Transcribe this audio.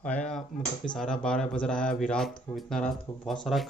आया, मतलब कि 12:30 बज रहा है अभी रात को, इतना रात को बहुत सारा।